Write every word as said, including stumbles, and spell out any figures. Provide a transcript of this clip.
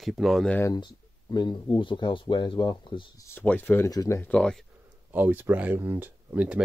Keep an eye on there, and I mean, always look elsewhere as well, because it's white furniture, isn't it? It's like, oh, it's brown, and I mean, to make